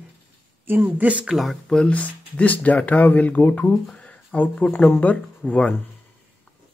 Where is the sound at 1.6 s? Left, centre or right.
Centre.